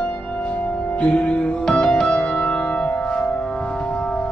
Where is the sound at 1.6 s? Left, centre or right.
Centre.